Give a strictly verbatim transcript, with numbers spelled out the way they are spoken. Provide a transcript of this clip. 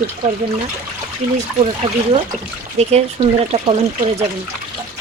করবেন না প্লিজ, পুরোটা ভিডিও দেখে সুন্দর একটা কমেন্ট করে যাবেন।